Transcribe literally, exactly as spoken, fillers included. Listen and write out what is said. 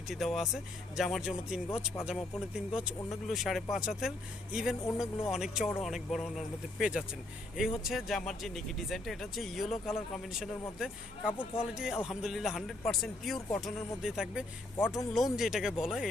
দেওয়া আছে। জামার জন্য তিন গজ, পাজামা পৌনে তিন গজ, অন্যগুলো সাড়ে পাঁচ হাতের, ইভেন অন্যগুলো অনেক চওড়া, অনেক বড় ওনার মধ্যে পেয়ে যাচ্ছেন। এই হচ্ছে জামার যে নিকি ডিজাইনটা, এটা হচ্ছে ইয়েলো কালার কম্বিনেশনের মধ্যে। কাপড় কোয়ালিটি আলহামদুলিল্লাহ hundred percent pure কটনের মধ্যেই থাকবে। কটন লোন যেটাকে বলে।